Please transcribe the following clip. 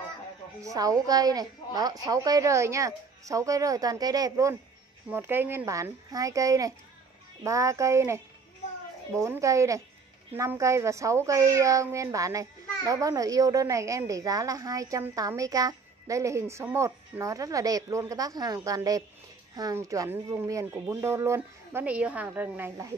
6 cây này. Đó, 6 cây rời nha. 6 cây rời toàn cây đẹp luôn. Một cây nguyên bản, 2 cây này, 3 cây này, 4 cây này, 5 cây và 6 cây nguyên bản này. Đó, bác nào yêu đơn này em để giá là 280k. Đây là hình số 1, nó rất là đẹp luôn các bác, hàng toàn đẹp, hàng chuẩn vùng miền của Buôn Đôn luôn. Bác nào yêu hàng rừng này là.